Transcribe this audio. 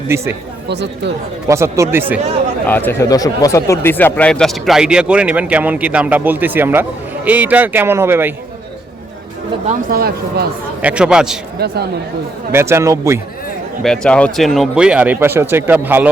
দিছে? 75। 75 দিছে। আচ্ছা আচ্ছা দর্শক, 75 দিছে। আপনারা জাস্ট একটু আইডিয়া করে নেবেন কেমন কি দামটা বলতেছি আমরা। এইটা কেমন হবে ভাই? দাম চাওয়া 105। 105। বেচা 90। বেচা 90, বেচা হচ্ছে 90। আর এই পাশে হচ্ছে একটা ভালো।